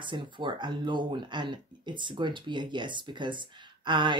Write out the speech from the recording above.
Asking for a loan, and it's going to be a yes, because I